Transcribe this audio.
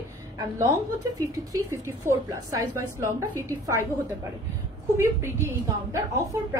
আর long হচ্ছে 53, 54 plus, size wise লংটা 55ও হতে পারে। খুবই প্রিটি এই গাউনটার অফার।